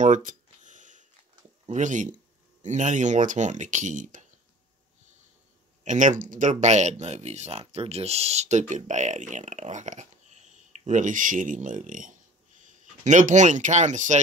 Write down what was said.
Worth, really not even worth wanting to keep. And they're bad movies. Like, they're just stupid bad, you know, like a really shitty movie. No point in trying to save.